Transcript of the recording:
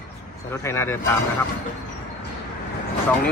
ใส่รถไถนาเดินตามนะครับ2 นิ้ว